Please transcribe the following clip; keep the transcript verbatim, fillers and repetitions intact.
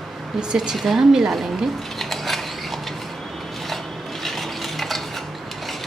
इसे अच्छी तरह मिला लेंगे।